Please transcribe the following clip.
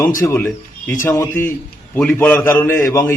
জমছে বলে ইছামতি পলি পড়ার কারণে এবং এই।